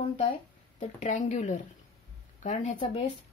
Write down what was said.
कोणता आहे? तर ट्रँग्युलर, कारण ह्याचा बेस.